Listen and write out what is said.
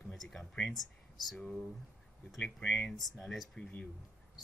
You can print. So you click print. Now let's preview.